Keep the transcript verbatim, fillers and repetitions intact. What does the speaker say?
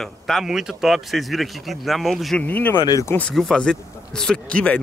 Tá muito top, vocês viram aqui que na mão do Juninho, mano, ele conseguiu fazer isso aqui, velho.